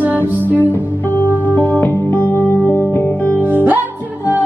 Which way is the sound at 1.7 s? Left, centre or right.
Left.